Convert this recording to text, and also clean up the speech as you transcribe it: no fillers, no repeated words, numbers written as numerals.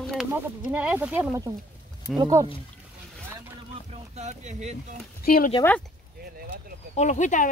Hermosa pepinera, esta tierra, machón. Lo corto. Sí, lo llevaste. O lo fuiste a